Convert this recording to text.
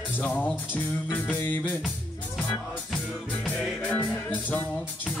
Talk to me, baby. Talk to me, baby. Talk to